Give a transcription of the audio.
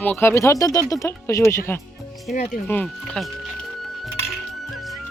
খাবি, ধর ধর ধর ধর ধর, বসে বসে খা। খা।